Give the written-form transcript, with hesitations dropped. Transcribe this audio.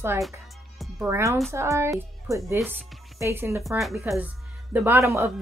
Like brown side, put this facing the front because the bottom of